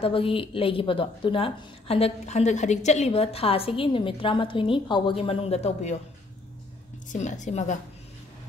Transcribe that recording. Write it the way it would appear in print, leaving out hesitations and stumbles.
ꯇꯕꯒꯤ ꯂꯩꯈꯤꯕꯗꯣ ꯑꯗꯨꯅ ꯍꯟꯗꯛ ꯍꯧꯖꯤꯛ ꯆꯠꯂꯤꯕ ꯊꯥꯁꯤꯒꯤ ꯅꯨꯃꯤꯠ 11ꯅꯤ ꯐꯥꯎꯕꯒꯤ ꯃꯅꯨꯡꯗ ꯇꯧꯕꯤꯌꯣ ꯁꯤꯃꯒ꯫